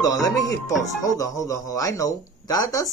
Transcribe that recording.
Hold on, let me hit pause. Hold on, hold on, hold on. I know that.